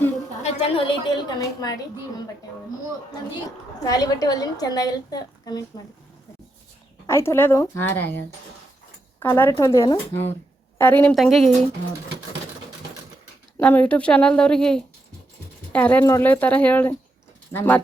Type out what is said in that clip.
ಚಂದ ಹೊಲಿತಿ ಇಲ್ಲಿ ಕಮೆಂಟ್ ಮಾಡಿ. ನಮ್ಮ ಬಟ್ಟೆ ಖಾಲಿ ಬಟ್ಟೆ ಹೊಲಿನ ಚಂದಾಗಿಲ್ಲ ಕಮೆಂಟ್ ಮಾಡಿ. ಆಯ್ತು ಹೊಲಿಯೋದು? ಹಾಂ ರೀ, ಆಗ್ಯದ. ಕಾಲಾರಿಟ್ಟು ಹೊಲ್ದೇನು? ಹ್ಞೂ ರೀ. ಯಾರಿಗೆ, ನಿಮ್ಮ ತಂಗಿಗೆ? ಹ್ಞೂ ರೀ. ನಮ್ಮ ಯೂಟ್ಯೂಬ್ ಚಾನಲ್ದವ್ರಿಗೆ ಯಾರ್ಯಾರು ನೋಡ್ಲಿತ್ತಾರ ಹೇಳ್ರಿ. ನಮ್ಮ.